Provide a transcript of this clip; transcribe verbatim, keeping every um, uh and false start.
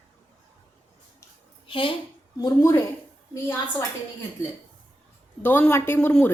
हे मुरमुरे मी याच वाटीने घेतले, दोन वाटी मुरमुरे.